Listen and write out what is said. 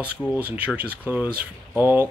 Schools and churches closed. All